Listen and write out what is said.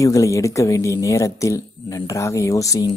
முடிவுகளை எடுக்க வேண்டிய நேரத்தில் நன்றாக யோசியுங்கள்.